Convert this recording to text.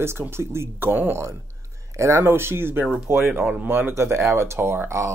It's completely gone. And I know she's been reporting on Monica the Avatar.